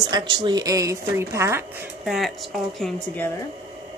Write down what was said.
It's actually a 3-pack that all came together.